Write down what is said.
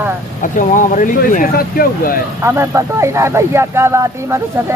अच्छा, वहाँ बरेली की है। तो इसके साथ क्या हुआ है? हमें पता ही ना भैया, क्या बात ही। मैं तो।